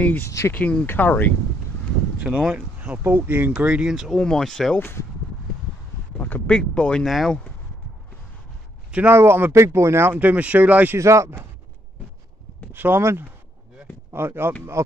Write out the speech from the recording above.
Chicken curry tonight. I bought the ingredients all myself. Like a big boy now. Do you know what? I'm a big boy now and do my shoelaces up. Simon? Yeah. I